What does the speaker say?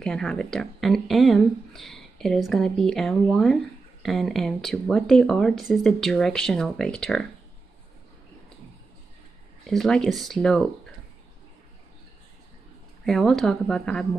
Can have it there. And M, it is going to be M1 and M2. What they are, this is the directional vector. It's like a slope. Okay, I will talk about that.